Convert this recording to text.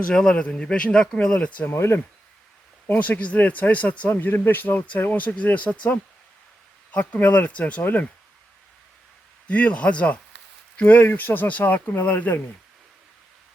Helal edin diye. Ben şimdi hakkımı helal edeceğim, öyle mi? 18 liraya çayı satsam, 25 liralık çayı 18 liraya satsam hakkımı helal edeceğim sana, öyle mi? Değil haca. Göğe yükselsen sana hakkımı helal eder miyim?